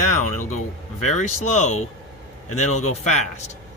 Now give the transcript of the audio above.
Down, it'll go very slow, and then it'll go fast.